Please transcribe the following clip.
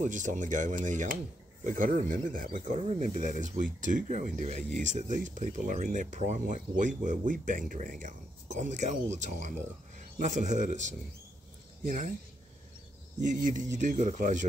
Are just on the go when they're young. We've got to remember that. We've got to remember that as we do grow into our years, that these people are in their prime like we were. We banged around going on the go all the time, or nothing hurt us. And, you know, you do got to close your